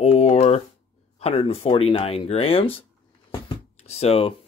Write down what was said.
or 149 grams. So